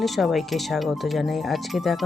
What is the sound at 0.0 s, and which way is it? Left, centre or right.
Speech, centre.